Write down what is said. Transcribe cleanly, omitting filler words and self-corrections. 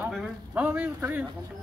Vamos, amigo, está bien.